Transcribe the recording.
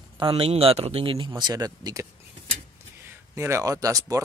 Tanahnya nggak terlalu tinggi nih, masih ada dikit. Ini layout dashboard.